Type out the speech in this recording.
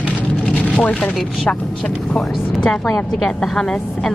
Always got to do chocolate chip, of course. Definitely have to get the hummus and